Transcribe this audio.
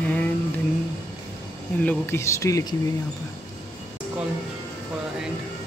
And then इन लोगों की history लिखी हुई है यहाँ पर। Call for and.